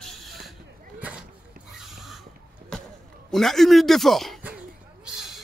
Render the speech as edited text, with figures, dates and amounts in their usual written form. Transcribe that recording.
On a une minute d'effort.